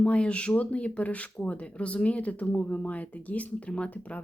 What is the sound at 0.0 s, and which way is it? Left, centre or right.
Speech, left.